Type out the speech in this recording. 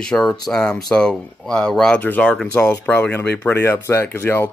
T-shirts. So Rogers, Arkansas is probably going to be pretty upset because y'all